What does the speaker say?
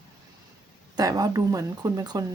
แต่ว่าดูเหมือนคุณเป็นคน